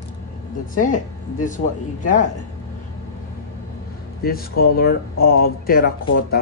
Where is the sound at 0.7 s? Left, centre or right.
Left.